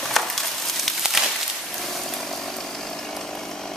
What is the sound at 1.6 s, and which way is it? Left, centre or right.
Chainsaw, centre.